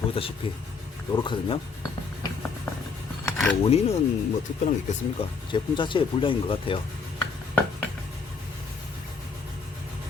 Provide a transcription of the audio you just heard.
보시다시피 요렇거든요. 뭐 원인은 뭐 특별한 게 있겠습니까? 제품 자체의 불량인 것 같아요.